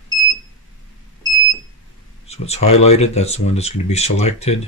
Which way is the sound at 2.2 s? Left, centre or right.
Centre.